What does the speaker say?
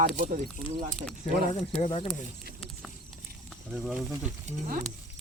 మారిపోతుంది.